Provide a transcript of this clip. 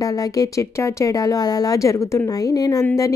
అలాగే చిట్చాట్ చేయడాలు అలా అలా జరుగుతున్నాయి. నేను అందరినీ.